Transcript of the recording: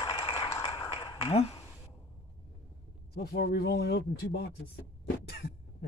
Huh? So far we've only opened 2 boxes.